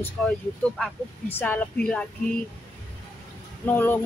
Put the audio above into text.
Saka YouTube aku bisa lebih lagi nolong.